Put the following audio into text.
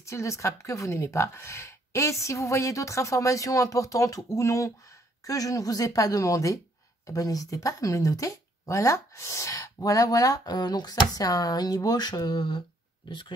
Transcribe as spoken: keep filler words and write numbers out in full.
Styles de scrap que vous n'aimez pas. Et si vous voyez d'autres informations importantes ou non que je ne vous ai pas demandé, eh ben, n'hésitez pas à me les noter. Voilà, voilà, voilà. Euh, donc ça, c'est un, une ébauche euh, de ce que